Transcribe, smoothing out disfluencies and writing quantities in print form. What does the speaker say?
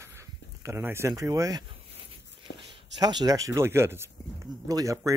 Got a nice entryway. This house is actually really good. It's really upgraded.